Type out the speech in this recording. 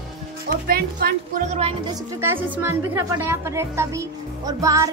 और paint punt पूरा करवाएंगे। देख सकते हो कैसे सामान बिखरा पड़ा है यहाँ पर, रेता भी और बाहर।